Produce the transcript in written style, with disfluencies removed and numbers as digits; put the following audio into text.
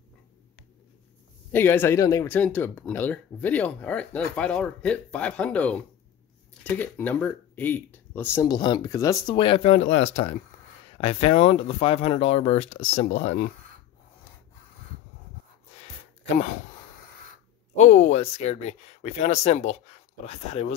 Hey guys, how you doing? Thank you for tuning to another video. All right, another $5 hit 500. Ticket number 8. Let's symbol hunt because that's the way I found it last time. I found the $500 burst symbol hunting. Come on. Oh, that scared me. We found a symbol, but I thought it was.